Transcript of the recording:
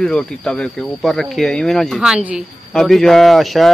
रोटी तवे के ऊपर रखी है, इवें ना जी? हाँ जी। अभी जो है।